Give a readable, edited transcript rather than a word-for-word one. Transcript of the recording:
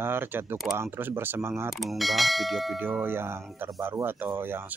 Cat Duku Aang terus bersemangat mengunggah video-video yang terbaru atau yang